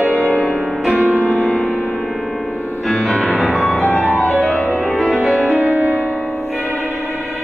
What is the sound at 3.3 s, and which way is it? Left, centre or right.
Music, centre.